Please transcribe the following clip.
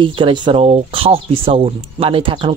y0 ខុសពី0បានន័យថាក្នុង